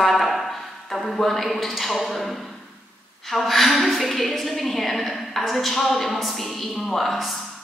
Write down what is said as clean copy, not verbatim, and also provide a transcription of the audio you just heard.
That we weren't able to tell them how horrific it is living here, and as a child it must be even worse.